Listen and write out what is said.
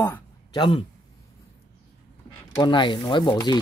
Trầm. Con này nói bỏ gì.